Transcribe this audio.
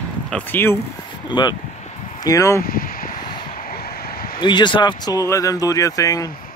A few, but you know, we just have to let them do their thing.